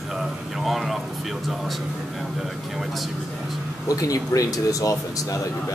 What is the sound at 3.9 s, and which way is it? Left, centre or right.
A man's voice, left.